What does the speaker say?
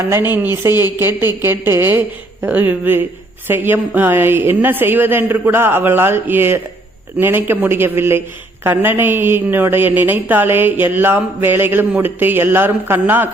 கண்ணனின் இசையை கேட்டு கேட்டு என்ன செய்வதென்று கூட அவளால் நினைக்க முடியவில்லை. கண்ணனினுடைய நினைத்தாலே எல்லாம் வேலைகளும் முடித்து எல்லாரும் கண்ணா.